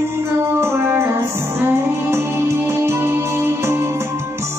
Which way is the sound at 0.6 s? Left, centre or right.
Right.